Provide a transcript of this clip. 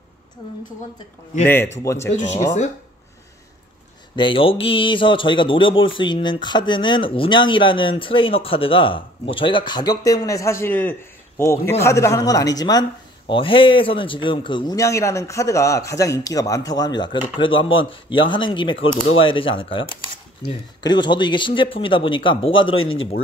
저는 두 번째 걸로. 예. 네, 두 번째 거. 빼주시겠어요? 네, 여기서 저희가 노려볼 수 있는 카드는 운양이라는 트레이너 카드가 뭐 저희가 가격 때문에 사실 뭐 그렇게 카드를 하는 건 아니지만 해외에서는 지금 그 운양이라는 카드가 가장 인기가 많다고 합니다. 그래도 한번 이왕 하는 김에 그걸 노려봐야 되지 않을까요? 예. 그리고 저도 이게 신제품이다 보니까 뭐가 들어있는지 몰라.